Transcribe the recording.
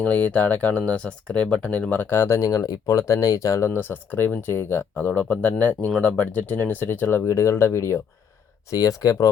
നിങ്ങൾ ഈ താഴെ കാണുന്ന സബ്സ്ക്രൈബ് ബട്ടണിൽ മറക്കാതെ നിങ്ങൾ ഇപ്പോൾ തന്നെ ഈ ചാനലൊന്ന് സബ്സ്ക്രൈബും ചെയ്യുക. അതോടൊപ്പം തന്നെ നിങ്ങളുടെ ബഡ്ജറ്റിനനുസരിച്ചുള്ള വീടുകളുടെ വീഡിയോ CSK.